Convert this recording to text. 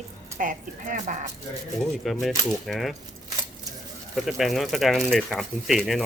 85 บาท โอ้ยก็ไม่ถูกนะ ก็จะแบงก็แสดงเรท304แน่นอน